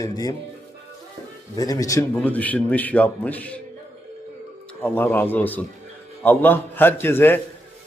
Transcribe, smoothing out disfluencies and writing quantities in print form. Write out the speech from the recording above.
Sevdiğim benim için bunu düşünmüş, yapmış. Allah razı olsun. Allah herkese.